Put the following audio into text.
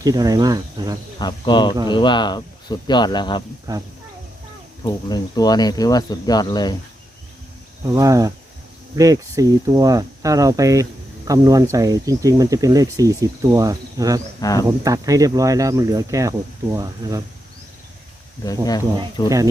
คิดอะไรมากนะครับ ครับก็ถือว่าสุดยอดแล้วครับ ครับ ถูกหนึ่งตัวเนี่ยถือว่าสุดยอดเลย เพราะว่าเลข4ตัว ถ้าเราไปคำนวณใส่จริง ๆ มันจะเป็นเลข40ตัวนะครับ ครับ แต่ผมตัดให้เรียบร้อยแล้วมันเหลือแค่6ตัวนะครับ เหลือแค่ 6ตัว หกชุด แค่